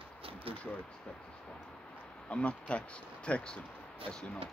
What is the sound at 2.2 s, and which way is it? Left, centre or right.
Speech, centre.